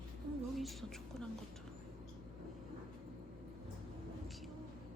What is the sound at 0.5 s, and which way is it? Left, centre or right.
Speech, centre.